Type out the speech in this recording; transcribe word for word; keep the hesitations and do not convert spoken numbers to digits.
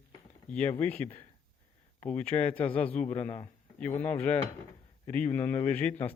Є вихід, получається, зазубрина. І вона вже рівно не лежить на.